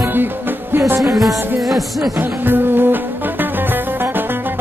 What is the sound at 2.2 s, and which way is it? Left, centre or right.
Music, right.